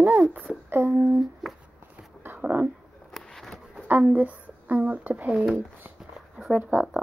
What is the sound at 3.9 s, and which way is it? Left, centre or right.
Speech, right.